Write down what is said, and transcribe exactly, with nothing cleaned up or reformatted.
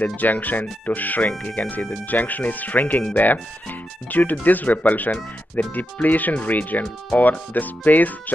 The junction to shrink. You can see the junction is shrinking there. Due to this repulsion, the depletion region or the space